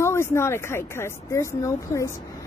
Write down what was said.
No, it's not a kite, cause there's no place.